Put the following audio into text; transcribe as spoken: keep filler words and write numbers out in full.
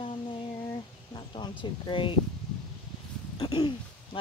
Down there, not doing too great.